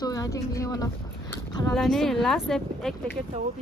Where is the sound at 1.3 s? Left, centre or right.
Centre.